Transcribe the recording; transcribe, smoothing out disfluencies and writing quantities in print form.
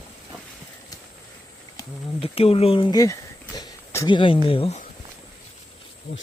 늦게 올라오는 게 두 개가 있네요.